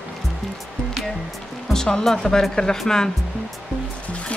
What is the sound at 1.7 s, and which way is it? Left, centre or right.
Speech, centre.